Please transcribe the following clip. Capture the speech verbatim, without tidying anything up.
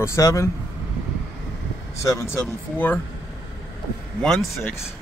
Seven seven seven four one six.